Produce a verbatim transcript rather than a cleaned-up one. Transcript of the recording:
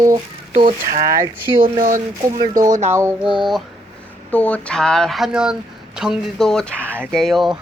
또 잘 치우면 꽃물도 나오고 또 잘하면 정리도 잘 돼요.